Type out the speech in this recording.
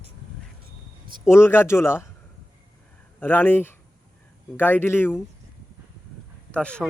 Olga জোলা, রানী গাইডিলিউ, তার সঙ্গে।